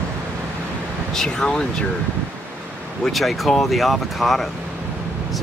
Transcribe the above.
Challenger, which I call the avocado.